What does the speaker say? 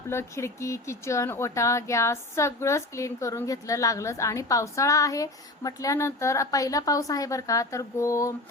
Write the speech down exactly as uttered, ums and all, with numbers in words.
आपलं खिडकी, किचन, ओटा, गॅस सगळंच क्लीन करून घेतलं लागलंच. आणि पावसाळा आहे म्हटल्यानंतर पहिला पाऊस आहे बरं का, तर गोम.